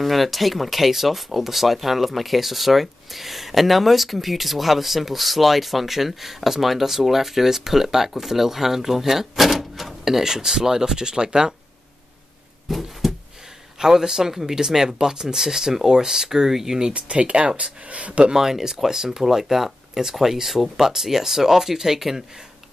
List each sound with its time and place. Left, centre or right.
0.0 s speech: centre; by 11.5 s right
12.6 s a sound: centre
13.7 s speech: centre
16.9 s speech: right
18.3 s speech: centre